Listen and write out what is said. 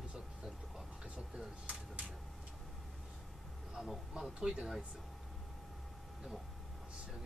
けちゃってたりとか、欠けちゃってたりしてるんで、まだ研いでないんですよ。でも仕上げ。